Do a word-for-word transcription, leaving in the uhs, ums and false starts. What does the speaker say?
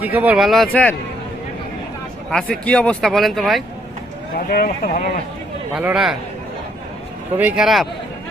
কি খবর, ভালো আছেন? আজকে কি অবস্থা বলেন তো ভাই? বাজারের অবস্থা ভালো না। ভালো না, খুবই খারাপ।